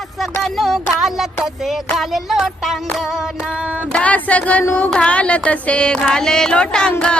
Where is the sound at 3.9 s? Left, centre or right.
Left.